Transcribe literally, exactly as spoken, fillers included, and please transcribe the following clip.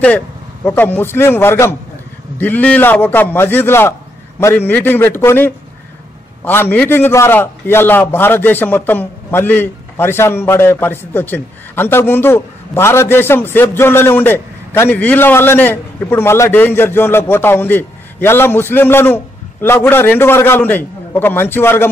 అయితే ఒక ముస్లిం వర్గం ఢిల్లీలో ఒక మసీద్లా మరి మీటింగ్ పెట్టుకొని ఆ మీటింగ్ ద్వారా ఇవాళ భారతదేశం మొత్తం మళ్ళీ పరిశాన్ పడే పరిస్థితి వచ్చింది. అంతకుముందు భారతదేశం సేఫ్ జోన్లోనే ఉండే, కానీ వీళ్ళ వల్లనే ఇప్పుడు మళ్ళీ డేంజర్ జోన్లో పోతా ఉంది. ఇలా ముస్లింలను లా కూడా రెండు వర్గాలు ఉన్నాయి, ఒక మంచి వర్గం.